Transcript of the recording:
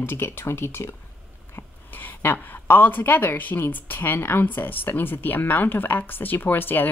To get 22. Okay. Now, altogether, she needs 10 ounces. That means that the amount of X that she pours together